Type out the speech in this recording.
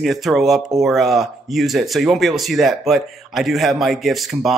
To throw up or use it. So you won't be able to see that, but I do have my gifts combined.